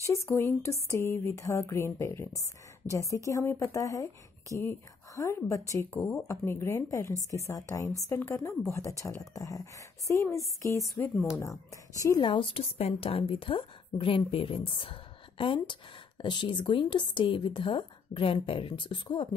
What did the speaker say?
She is going to stay with her grandparents. जैसे कि हमें पता है कि हर बच्चे को अपने ग्रैंड पेरेंट्स के साथ टाइम स्पेंड करना बहुत अच्छा लगता है। Same is case with Mona. She loves to spend time with her grandparents and she is going to stay with her grandparents. उसको अपने